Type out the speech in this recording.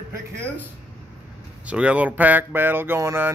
Pick his. So we got a little pack battle going on.